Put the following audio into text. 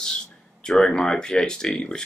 During my PhD, which